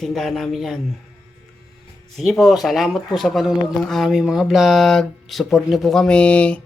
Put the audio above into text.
Tindahan namin yan. Sige po, salamat po sa panonood ng aming mga vlog. Support niyo po kami.